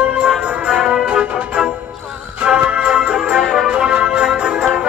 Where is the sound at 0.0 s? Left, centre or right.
Right.